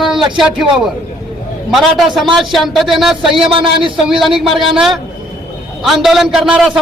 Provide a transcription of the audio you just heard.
लक्षात ठेवावं, मराठा समाज शांततेनं, संयमानं आणि संविधानिक मार्गानं आंदोलन करणारा.